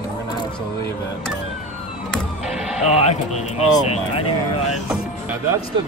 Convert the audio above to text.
We're gonna have to leave it, but... Oh, I completely missed it. I didn't realize. Yeah, that's the